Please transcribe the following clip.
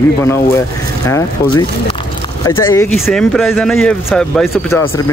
भी बना हुआ है, हैं फौजी? अच्छा, एक ही सेम प्राइस है ना ये 2250 रुपये।